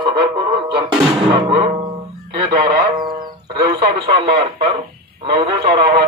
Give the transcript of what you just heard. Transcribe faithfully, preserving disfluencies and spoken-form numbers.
सदरपुर जनपद सीतापुर के द्वारा रेउसा बिस्वा मार्ग पर मंगू चौराहा।